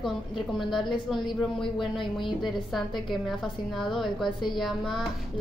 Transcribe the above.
Recomendarles un libro muy bueno y muy interesante que me ha fascinado, el cual se llama.